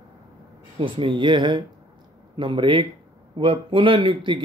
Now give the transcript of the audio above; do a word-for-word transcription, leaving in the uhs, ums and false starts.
उसमें यह है, नंबर एक, वह पुनः नियुक्ति।